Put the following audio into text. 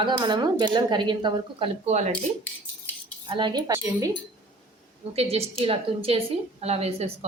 బాగా మనము బెల్లం కరిగేంత వరకు కలుపుకోవాలండి. అలాగే పచ్చండి. ఓకే, జస్ట్ ఇలా తుంచేసి అలా వేసేసుకోవాలి.